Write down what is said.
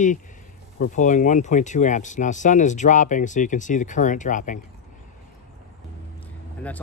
We're pulling 1.2 amps. Now sun is dropping, so you can see the current dropping. And that's